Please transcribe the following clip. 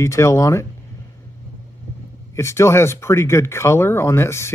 Detail on it. It still has pretty good color on that.